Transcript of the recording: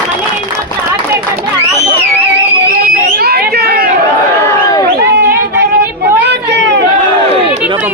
ಮನೆ ಹೆಣ್ಮಕ್ಳು ಆಗ್ಬೇಕಂದ್ರೆ ಹೇಳ್ತಾ ಇದೀನಿ, ಪೊಲೀಸರು.